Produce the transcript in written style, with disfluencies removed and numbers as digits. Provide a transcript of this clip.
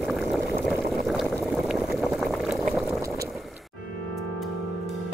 (no speech)